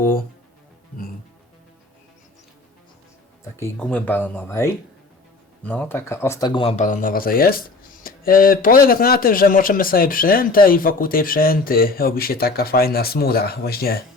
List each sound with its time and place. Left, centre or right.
3.6 s speech: centre; by 14.0 s left